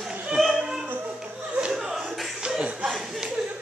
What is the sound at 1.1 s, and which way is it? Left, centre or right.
Laughter, centre.